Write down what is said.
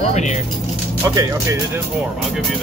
Warm in here. Okay, it is warm. I'll give you that.